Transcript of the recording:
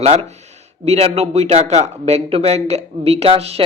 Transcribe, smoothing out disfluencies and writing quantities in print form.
$92 টাকা। Bank to bank bKash.